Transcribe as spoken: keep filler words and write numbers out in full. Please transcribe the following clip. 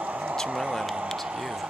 Turn my light on to you.